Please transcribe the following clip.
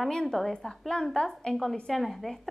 De esas plantas en condiciones de estrés.